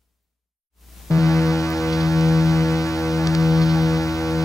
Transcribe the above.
(no speech)